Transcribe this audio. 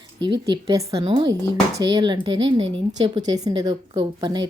ఇవి తిప్పేస్తాను. ఇవి చేయాలంటేనే నేను ఇంతసేపు చేసిండేది ఒక పని.